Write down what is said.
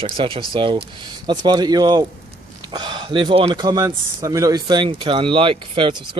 etc. So that's about it, you all. Leave it all in the comments. Let me know what you think, and like, favorite, subscribe.